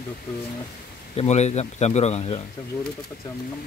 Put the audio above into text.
Double, Mas. Ya mulai jam piro, Kang? Jam 8 tepat jam 6.